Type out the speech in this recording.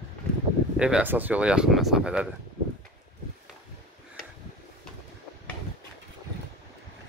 Ev əsas yola yaxın məsafədədir.